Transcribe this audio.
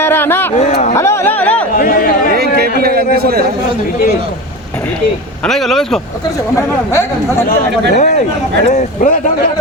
అన్న, hello hello hello. ఏం cable కనిపిస్తుంది అన్న? ఇక లోకేసుకో.